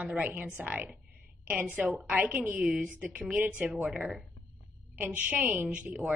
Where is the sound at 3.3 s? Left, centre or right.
Right.